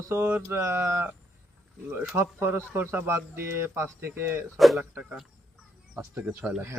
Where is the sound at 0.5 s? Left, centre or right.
Right.